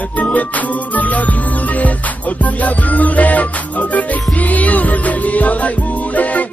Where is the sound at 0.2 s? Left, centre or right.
Left.